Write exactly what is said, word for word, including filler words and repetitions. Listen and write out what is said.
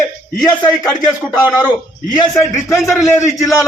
ESI cut చేసుకుంటా ఉన్నారు. ESI dispensary లేదు ఈ జిల్లాలో.